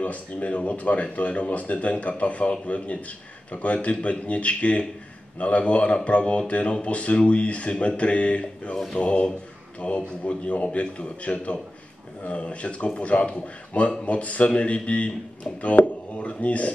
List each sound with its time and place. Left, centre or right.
0.0 s speech: left